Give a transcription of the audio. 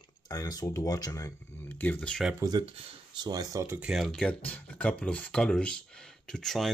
I installed the watch and I gave the strap with it. So I thought, okay, I'll get a couple of colors to try.